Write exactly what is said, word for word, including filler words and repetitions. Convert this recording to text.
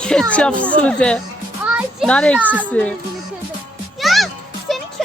Ketçap Sude. Nar ekşisi. Ya senin.